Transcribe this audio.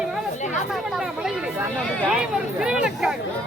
திருவண்ணாமலையிலே நீ ஒரு திருவிளக்காக.